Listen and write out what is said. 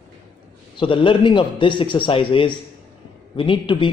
So the learning of this exercise is we need to be